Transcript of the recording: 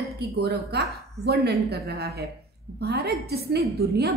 की गौरव का वर्णन कर रहा है। भारत जिसने दुनिया